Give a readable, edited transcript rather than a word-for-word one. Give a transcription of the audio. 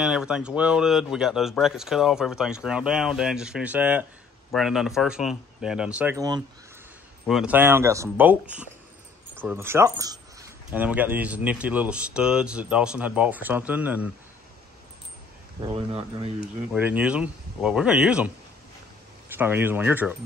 Everything's welded. We got those brackets cut off. Everything's ground down. Dan just finished that. Brandon done the first one. Dan done the second one. We went to town, got some bolts for the shocks. And then we got these nifty little studs that Dawson had bought for something, and probably not going to use it. We didn't use them. Well, we're going to use them. Just not going to use them on your truck.